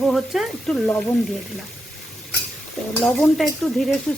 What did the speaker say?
হচ্ছে একটু লবণ দিয়ে দিলাম। তো লবণটা একটু ধীরে সুস্থে।